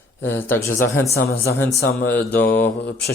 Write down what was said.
Także zachęcam do